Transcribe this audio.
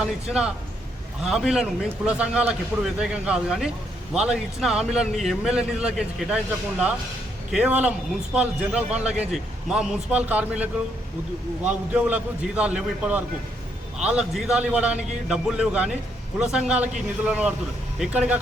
ఇచ్చిన హామీలను మేము కుల సంఘాలకు ఎప్పుడు వ్యతిరేకం కాదు, కానీ వాళ్ళకి ఇచ్చిన హామీలను ఎమ్మెల్యే నిధులకి కేటాయించకుండా కేవలం మున్సిపల్ జనరల్ ఫండ్లకించి మా మున్సిపల్ కార్మికులకు ఉద్యోగులకు జీతాలు లేవు ఇప్పటి వరకు. వాళ్ళకు జీతాలు ఇవ్వడానికి డబ్బులు లేవు, కానీ కుల సంఘాలకి నిధులను వాడుతున్నారు. ఎక్కడికక్కడ.